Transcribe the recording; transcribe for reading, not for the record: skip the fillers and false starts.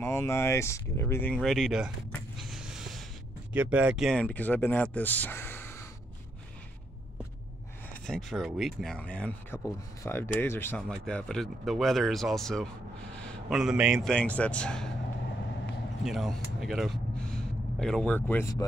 All nice, get everything ready to get back in, because I've been at this, I think, for a week now, man. A couple, 5 days or something like that. But the weather is also one of the main things that's, you know, I gotta work with. But